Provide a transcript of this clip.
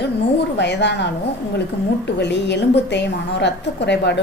100 வயதானாலும் உங்களுக்கு மூட்டு வலி, எலும்பு தேய்மானம், ரத்த குறைபாடு.